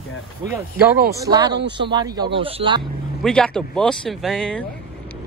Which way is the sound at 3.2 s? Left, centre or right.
Centre.